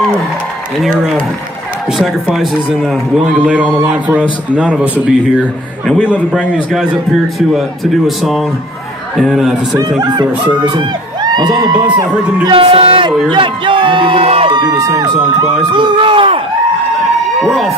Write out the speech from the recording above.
And your sacrifices and willing to lay it on the line for us, none of us would be here. And we love to bring these guys up here to do a song and to say thank you for our service. And I was on the bus and I heard them do this song earlier. It might be a little odd to do the same song twice, but we're all